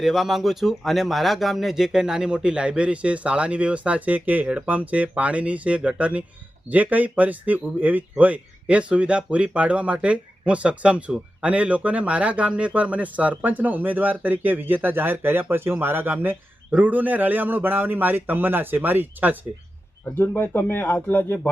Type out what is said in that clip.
રહેવા માંગુ છું અને મારા ગામને જે કંઈ નાની મોટી લાઇબ્રેરી છે, શાળાની વ્યવસ્થા છે કે હેડપંપ છે, પાણીની છે, ગટરની જે કંઈ પરિસ્થિતિ એવી હોય એ સુવિધા પૂરી પાડવા માટે હું સક્ષમ છું. અને એ લોકોને મારા ગામને એકવાર મને સરપંચનો ઉમેદવાર તરીકે વિજેતા જાહેર કર્યા પછી હું મારા ગામને રૂડુને રળિયામણું બનાવવાની મારી તમન્ના છે, મારી ઈચ્છા છે. અર્જુનભાઈ, તમે આટલા જે